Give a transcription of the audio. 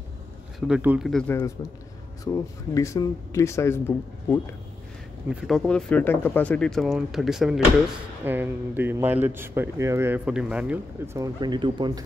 So the toolkit is there as well. So decently sized boot. And if you talk about the fuel tank capacity, it's around 37 liters, and the mileage by ARAI for the manual, it's around 22.3.